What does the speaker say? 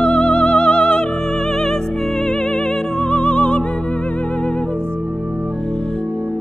Mirabilis.